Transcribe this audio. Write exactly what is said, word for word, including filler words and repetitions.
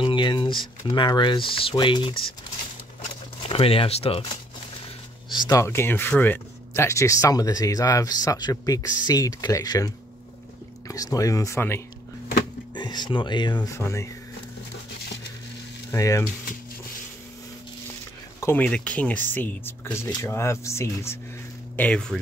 Onions, Marras, Swedes. Really have started start getting through it. That's just some of the seeds. I have such a big seed collection. It's not even funny. It's not even funny. I um call me the king of seeds because literally I have seeds everywhere.